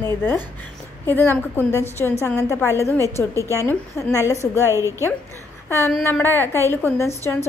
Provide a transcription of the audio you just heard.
ഇത് നമുക്ക് കുന്തൻ സ്റ്റോൺസ് അങ്ങനത്തെ പലതും വെച്ചൊട്ടിക്കാനും നല്ല സുഖമായിരിക്കും. നമ്മുടെ കയ്യിൽ കുന്തൻ സ്റ്റോൺസ്.